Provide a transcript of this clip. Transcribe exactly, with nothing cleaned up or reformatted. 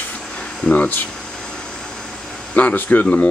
You know, it's not as good in the morning.